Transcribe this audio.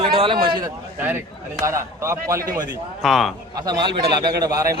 वाले म्हशी डायरेक्ट आणि दादा, टॉप क्वालिटी मध्ये असा माल भेटेल आपल्याकडे 12.